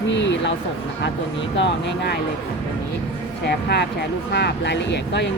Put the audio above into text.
ที่เราส่งนะคะ ตัวนี้ก็ง่าย ๆเลยค่ะตัวนี้แชร์ภาพแชร์รูปภาพรายละเอียดก็ยัง